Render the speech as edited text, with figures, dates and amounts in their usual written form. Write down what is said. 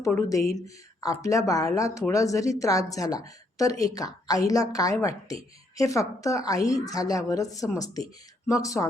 पडू देईल? आपल्या बाळाला थोडा जरी त्रास झाला तर एका आईला काय वाटते हे फक्त आई झाल्यावरच समजते. मग.